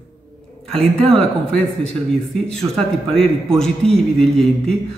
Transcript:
All'interno della conferenza dei servizi ci sono stati pareri positivi degli enti.